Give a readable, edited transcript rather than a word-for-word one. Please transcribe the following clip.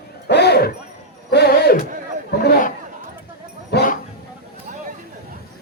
ఏయ్, ఏయ్, ఏయ్, పక్కరా. పా.